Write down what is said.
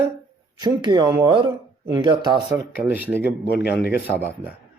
Chunki yomg'ir unga ta'sir qilishligi bo'lganligi sababli.